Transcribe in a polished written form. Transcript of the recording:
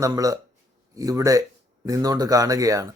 നമ്മൾ ഇവിടെ നിന്നുകൊണ്ട് കാണുകയാണ്.